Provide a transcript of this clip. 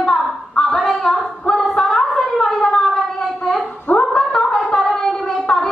வேண்டாம். அவனையும் ஒரு சராசரி மனிதனாக நினைத்து ஊக்கத்தொகை தர வேண்டுமே தவிர.